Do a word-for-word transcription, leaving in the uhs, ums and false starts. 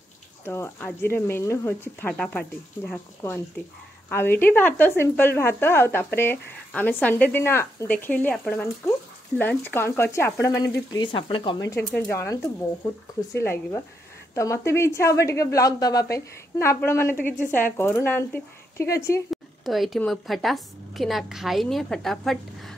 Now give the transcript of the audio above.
ତ ଆଜିର ମେନୁ ହେଉଛି ଫାଟାଫାଟି, ଯାହାକୁ କୁହନ୍ତି। ଆଉ ଏଇଠି ଭାତ, ସିମ୍ପଲ୍ ଭାତ। ଆଉ ତାପରେ ଆମେ ସଣ୍ଡେ ଦିନ ଦେଖେଇଲି ଆପଣମାନଙ୍କୁ ଲଞ୍ଚ କ'ଣ କରିଛି। ଆପଣମାନେ ବି ପ୍ଲିଜ୍ ଆପଣ କମେଣ୍ଟ ସେକ୍ସନ୍ ଜଣାନ୍ତୁ, ବହୁତ ଖୁସି ଲାଗିବ। ତ ମୋତେ ବି ଇଚ୍ଛା ହେବ ଟିକେ ବ୍ଲଗ୍ ଦେବା ପାଇଁ, କିନ୍ତୁ ଆପଣମାନେ ତ କିଛି ସେୟା କରୁନାହାନ୍ତି। ଠିକ୍ ଅଛି, ତ ଏଇଠି ମୁଁ ଫଟାସ କିନା ଖାଇନିଏ ଫଟାଫଟ।